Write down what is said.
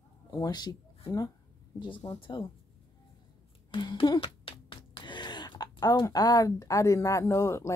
Once she, you know, I'm just gonna tell her. I did not know.